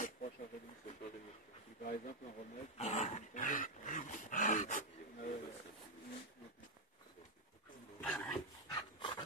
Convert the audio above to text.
Trois chargés de mission. Trois chargés de mission. Et par exemple, en remorque, il y a une quinzaine. Oui, il y a